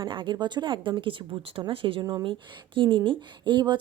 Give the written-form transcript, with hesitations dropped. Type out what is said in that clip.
মানে আগের বছরে একদমই কিছু বুঝতো না, সেই জন্য আমি কিনিনি। এই বছর।